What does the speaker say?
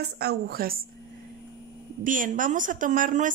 Agujas. Bien, vamos a tomar nuestra